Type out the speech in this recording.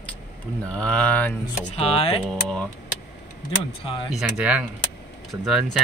不能，手多多。你就很差。你想怎样？整整现在。